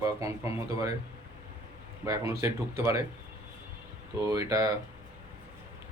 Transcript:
বা কনফার্ম হতে পারে বা এখনও সেট ঢুকতে পারে। তো এটা।